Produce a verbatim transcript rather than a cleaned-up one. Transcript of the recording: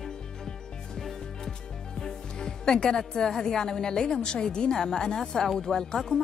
إذن كانت هذه عناوين الليلة مشاهدينا، أما أنا فأعود وألقاكم.